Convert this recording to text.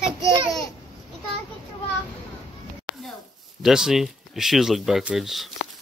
I did it. You gotta get your walk. No. Destiny, your shoes look backwards.